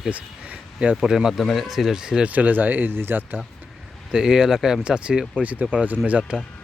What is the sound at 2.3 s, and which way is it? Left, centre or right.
Speech, right.